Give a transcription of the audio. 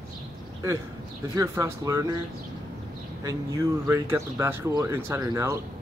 If you're a fast learner and you already get the basketball inside and out,